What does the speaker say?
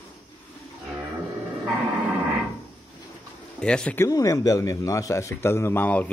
Essa aqui eu não lembro dela mesmo, não. Essa que tá dando mamar aos